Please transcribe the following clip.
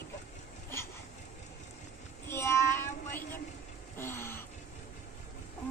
या।